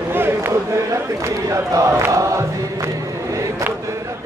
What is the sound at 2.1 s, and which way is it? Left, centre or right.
Chant, right.